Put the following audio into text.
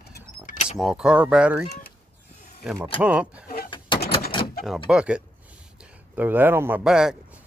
Small car battery and my pump and a bucket. Throw that on my back.